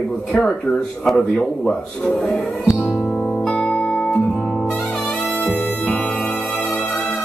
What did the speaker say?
With characters out of the Old West.